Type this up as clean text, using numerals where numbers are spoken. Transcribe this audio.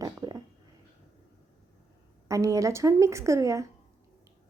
टाकूया आणि याला छान मिक्स करूया.